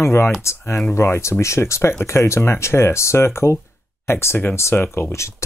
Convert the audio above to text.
Right and right. And we should expect the code to match here. Circle, hexagon, circle, which it